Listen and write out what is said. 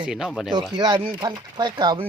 สิเนาะบัดนี้ ตัวขี้ลายมันพันไฟเก่ามัน